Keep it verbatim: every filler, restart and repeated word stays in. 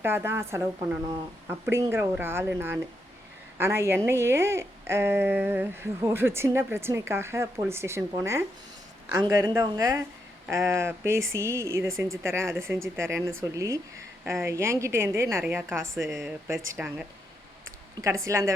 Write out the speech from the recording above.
தான் செலவு பண்ணணும் அப்படிங்கிற ஒரு ஆள் நான். ஆனால் என்னையே ஒரு சின்ன பிரச்சனைக்காக போலீஸ் ஸ்டேஷன் போனேன். அங்கே இருந்தவங்க பேசி இதை செஞ்சு தரேன் அதை செஞ்சு தரேன்னு சொல்லி என்கிட்டேருந்தே நிறையா காசு பறிச்சிட்டாங்க. கடைசியில் அந்த.